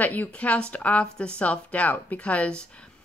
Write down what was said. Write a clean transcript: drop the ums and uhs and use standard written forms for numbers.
That you cast off the self-doubt, because